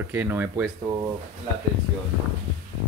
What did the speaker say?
Porque no he puesto la atención.